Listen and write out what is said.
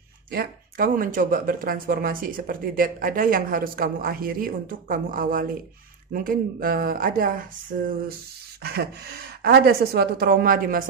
Ya, kamu mencoba bertransformasi seperti Death. Ada yang harus kamu akhiri untuk kamu awali. Mungkin ada sesuatu trauma di masa